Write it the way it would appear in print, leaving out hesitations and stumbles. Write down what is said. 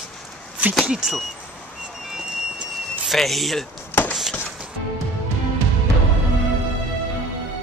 Fickschnitzel. Fail.